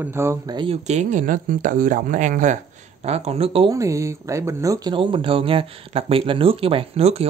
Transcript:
Bình thường, để vô chén thì nó tự động nó ăn thôi à. Đó, còn nước uống thì để bình nước cho nó uống bình thường nha. Đặc biệt là nước các bạn, nước thì.